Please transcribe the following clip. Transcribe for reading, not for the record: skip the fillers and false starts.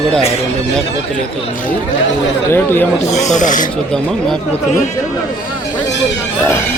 కూడా రెండు మేకపోతులు అయితే ఉన్నాయి. అది రేటు ఏమంటే చెప్తాడో అడిగి చూద్దాము మేకపోతులు.